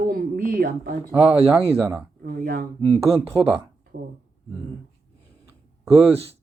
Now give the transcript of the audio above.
미 안 빠져. 아, 양이잖아. 어, 양. 그건 토다. 토. 그.